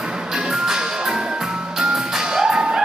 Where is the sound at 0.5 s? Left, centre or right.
Centre.